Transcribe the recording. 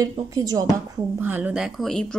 এর পক্ষে জবা খুব ভালো। দেখো এই।